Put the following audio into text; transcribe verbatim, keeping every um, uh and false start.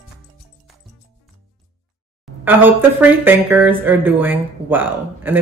I hope the free thinkers are doing well. And